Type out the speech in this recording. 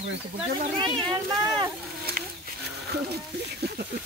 ¿Por qué más?